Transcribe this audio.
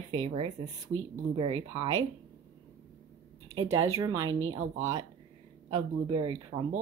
Favorites is Sweet Blueberry Pie. It does remind me a lot of Blueberry Crumble.